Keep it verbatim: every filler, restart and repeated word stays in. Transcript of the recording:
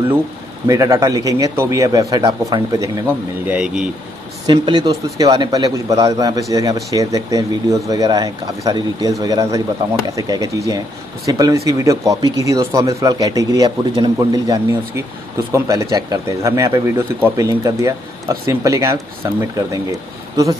W Meta data लिखेंगे तो भी यह वेबसाइट आपको फ्रंट पे देखने को मिल जाएगी। सिंपली दोस्तों इसके बारे में पहले कुछ बता देता हूँ। यहाँ पे यहाँ पे शेयर देखते हैं, वीडियोस वगैरह हैं, काफ़ी सारी डिटेल्स वगैरह सारी बताऊंगा कैसे क्या क्या चीज़ें हैं। तो सिंपल में इसकी वीडियो कॉपी की थी दोस्तों, हमें फिलहाल कैटेगरी है पूरी जन्म कुंडली जाननी है उसकी, तो उसको हम पहले चेक करते हैं। हमने यहाँ पे वीडियो की कॉपी लिंक कर दिया, अब सिंपली क्या सबमिट कर देंगे दोस्तों।